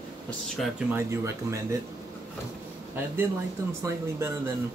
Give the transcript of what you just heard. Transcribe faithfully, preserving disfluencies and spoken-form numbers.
But subscribe to them, I do recommend it. I did like them slightly better than